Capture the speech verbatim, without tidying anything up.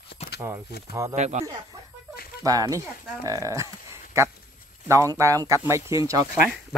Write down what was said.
អគឺថត ទៅបងបាទនេះកាត់ដងដើមកាត់មែកធាងចោលខ្លះ។